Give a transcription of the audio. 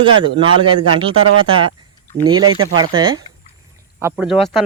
కాదు, 4-5 గంటల తర్వాత నీళ్ళైతే పడతాయి. అప్పుడు చూస్తాను.